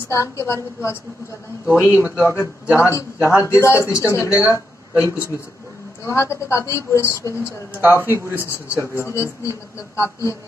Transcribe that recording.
पाकिस्तान के बारे में तो आजकल कुछ ज्यादा ही। तो वही मतलब अगर जहाँ जहाँ देश का सिस्टम बिगड़ेगा कहीं कुछ मिल सकता है। तो वहाँ का तो काफी बुरा सिचुएशन चल रहा है। काफी बुरी सिस्टम चल रही है। सीरियसली मतलब काफी हमें।